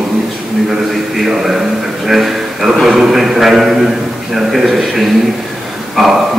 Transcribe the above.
Dovnitř univerzity a ven, takže já to považuji úplně krajní nějaké řešení a